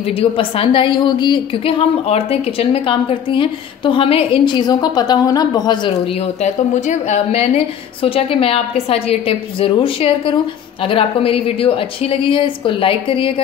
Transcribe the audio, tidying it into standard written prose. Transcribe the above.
Video पसंद आई होगी, क्योंकि हम औरतें किचन में काम करती हैं तो हमें इन चीज़ों का पता होना बहुत ज़रूरी होता है। तो मैंने सोचा कि मैं आपके साथ ये टिप ज़रूर शेयर करूं। अगर आपको मेरी वीडियो अच्छी लगी है इसको लाइक करिएगा।